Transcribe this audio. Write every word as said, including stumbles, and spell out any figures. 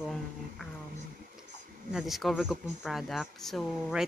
Um, na-discover ko pong product. So, right.